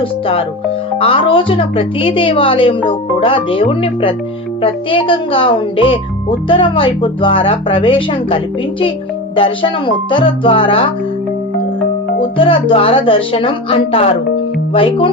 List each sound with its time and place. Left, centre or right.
0.0 s speech: left
12.4 s speech: left